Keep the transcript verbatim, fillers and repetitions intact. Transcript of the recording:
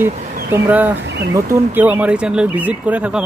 তোমরা নতুন কেউ আমার এই চ্যানেলে ভিজিট করে থাকো।